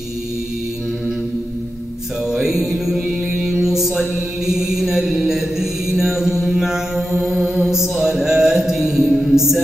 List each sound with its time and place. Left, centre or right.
2.2 s music: centre
3.3 s mantra: centre